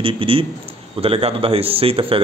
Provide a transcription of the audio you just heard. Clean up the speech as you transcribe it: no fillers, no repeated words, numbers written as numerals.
Piripiri, o delegado da Receita Federal.